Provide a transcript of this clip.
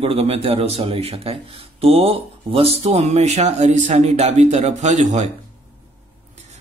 ગમે તે અરીસો લઈ શકાય. તો વસ્તુ હંમેશા અરીસાની ડાબી તરફ જ હોય.